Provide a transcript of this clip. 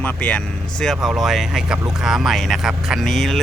มาเปลี่ยนเสื้อเพลาลอยให้กับลูกค้าใหม่นะครับ คันนี้